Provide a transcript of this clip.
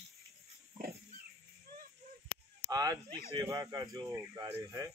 आज की सेवा का जो कार्य है।